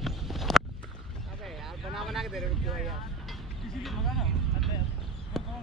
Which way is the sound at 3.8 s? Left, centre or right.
Centre.